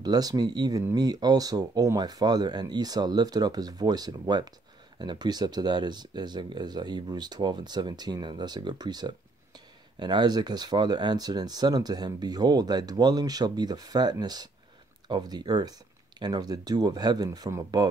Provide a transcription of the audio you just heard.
Bless me, even me also, O my father. And Esau lifted up his voice and wept. And the precept to that is Hebrews 12 and 17, and that's a good precept. And Isaac his father answered and said unto him, Behold, thy dwelling shall be the fatness of the earth, and of the dew of heaven from above.